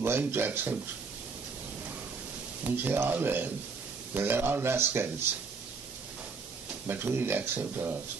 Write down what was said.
Going to accept? We say always that they are all rascals, but we will accept our.